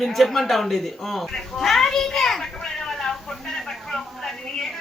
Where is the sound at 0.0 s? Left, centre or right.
Centre.